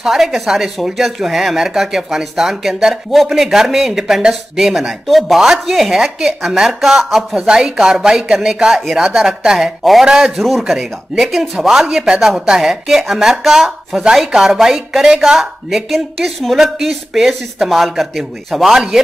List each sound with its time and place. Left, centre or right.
0.0 s speech: centre